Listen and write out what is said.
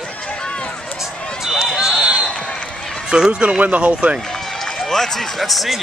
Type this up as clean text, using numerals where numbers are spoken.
That's what I think should happen. So who's going to win the whole thing? Well, that's easy. That's senior.